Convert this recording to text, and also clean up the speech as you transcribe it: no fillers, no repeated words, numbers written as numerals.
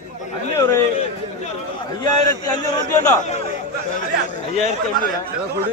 500, 5500 ഉണ്ടോ? 5500.